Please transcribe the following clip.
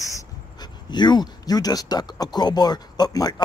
You just stuck a crowbar up my